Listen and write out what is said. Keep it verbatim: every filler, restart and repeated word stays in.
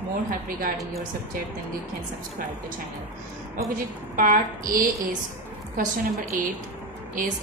More help regarding your subject, then you can subscribe the channel. Okay, part A is question number eight is.